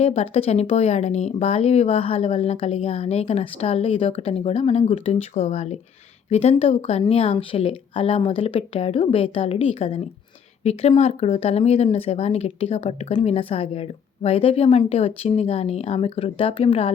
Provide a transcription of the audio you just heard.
భర్త చనిపోయాడని, బాల్య వివాహాల వలన కలిగే అనేక నష్టాల్లో ఇదొకటని కూడా మనం గుర్తుంచుకోవాలి. వితంతువుకు అన్ని ఆంక్షలే అలా మొదలుపెట్టాడు బేతాళుడు ఈ కథని. విక్రమార్కుడు తల మీదున్న శవాన్ని గట్టిగా పట్టుకొని వినసాగాడు. వైధవ్యమంటే వచ్చింది గాని ఆమెకు వృద్ధాప్యం రాలేదు.